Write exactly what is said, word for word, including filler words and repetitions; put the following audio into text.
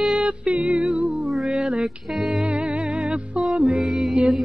If you really care for me. If